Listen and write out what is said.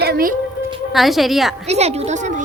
അത് ശരിയാ. 2003.